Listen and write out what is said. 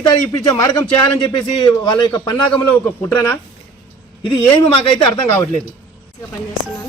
ఇప్పించే మార్గం చేయాలని చెప్పేసి వాళ్ళ యొక్క పన్నాగంలో ఒక కుట్రనా? ఇది ఏమి మాకైతే అర్థం కావట్లేదు. పనిచేస్తున్నాను.